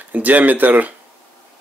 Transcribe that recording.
Диаметр.